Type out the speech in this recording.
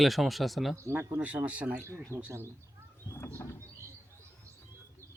সমস্যা আছে না? না, কোনো সমস্যা নাই ইনশাল্লাহ।